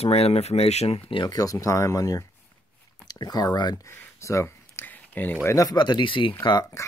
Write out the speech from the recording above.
Some random information, you know, kill some time on your car ride. So anyway, enough about the DC.